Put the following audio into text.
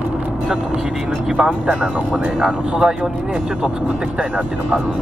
ちょっと切り抜き版みたいなのもね、素材用にね、ちょっと作っていきたいなっていうのがあるん